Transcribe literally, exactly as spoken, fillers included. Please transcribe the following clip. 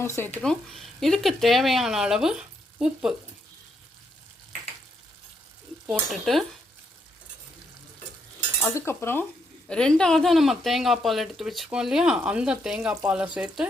சேர்த்துட்டோம். இதுக்கு தேவையான அளவு உப்பு போட்டுட்டு அதுக்கப்புறம் ரெண்டாவதாக நம்ம தேங்காய் பால் எடுத்து வச்சுருக்கோம் இல்லையா, அந்த தேங்காய் பாலை சேர்த்து.